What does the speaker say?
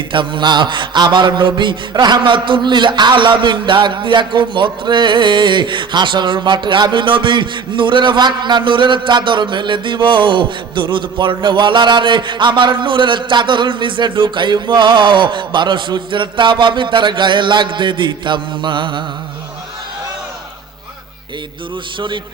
দিতাম না। আমার নবী রাহমাতুল্লিল আলামিন ডাক দিয়া কো মতরে, হাসরের মাঠে আমি নবী নূরের ফাঁকনা নূরের চাদর মেলে দিব, দুরুদ পড়নেওয়ালারা রে আমার নূরের চাদর নিচে ঢুকাইব, 12 সূর্যের তাপ আমি তার গায়ে লাগতে দিতাম না। এই দুরূদ শরীফ।